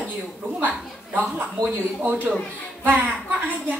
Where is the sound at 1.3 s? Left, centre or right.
Right.